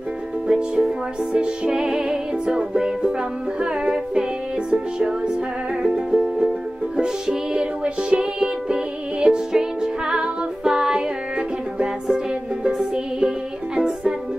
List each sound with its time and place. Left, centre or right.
0.5 s music: centre